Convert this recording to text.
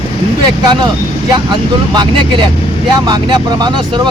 हिंदू एकतानं ज्या आंदोलन मागण्या केल्या त्या मागण्याप्रमाणे सर्व.